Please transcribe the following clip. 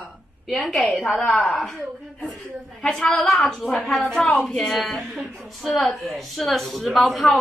别人给他的，还插了蜡烛，还拍了照片，吃了10包泡。